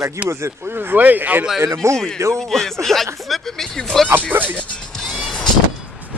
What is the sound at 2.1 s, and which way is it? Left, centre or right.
Speech, right.